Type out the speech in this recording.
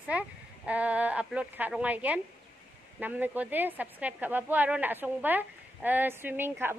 Upload ka·rongaigen. Namnikode subscribe ka·babo aro na·songba swimming ka·bo.